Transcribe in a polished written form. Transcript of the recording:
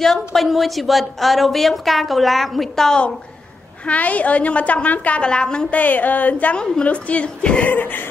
យើងពេញមួយជីវិតរវាងផ្កាកុលាបមួយតង ហើយខ្ញុំអត់ចង់បានផ្កាកុលាបហ្នឹងទេ។ អញ្ចឹងមនុស្សជា